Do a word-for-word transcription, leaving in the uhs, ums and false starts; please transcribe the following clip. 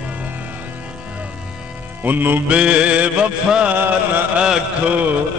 उन्नू बेवफा न आखो।